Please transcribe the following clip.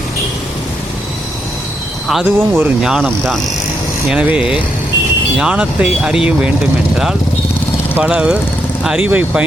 அதுவும் ஒரு ஞானம்தான். எனவே ஞானத்தை அறிய வேண்டும் என்றால் பல அறிவை.